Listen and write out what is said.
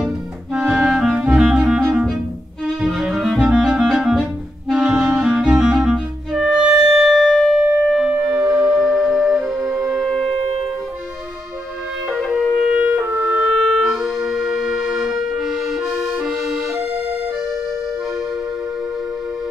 (no speech)